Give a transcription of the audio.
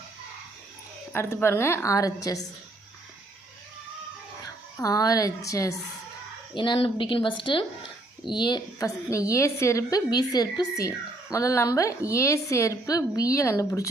அடுத்து பாருங்கள், RHS. RHS என்னென்னு பிடிக்கணும்? ஃபஸ்ட்டு ஏ சேர்ப்பு பி சேர்ப்பு சி. முதல்ல நம்ம ஏ சேர்ப்பு பியை கண்டுபிடிச்சி.